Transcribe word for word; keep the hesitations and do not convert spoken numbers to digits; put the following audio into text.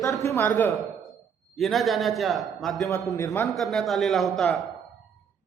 तर्फी मार्ग येण्या जाण्याच्या माध्यमातून निर्माण करण्यात आलेला होता.